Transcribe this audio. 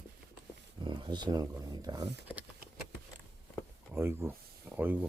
하시는 겁니다. 어이구, 어이구.